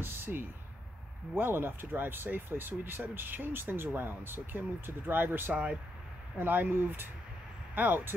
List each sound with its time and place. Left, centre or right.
0.0 s speech: right
5.5 s speech: right
6.3 s speech: right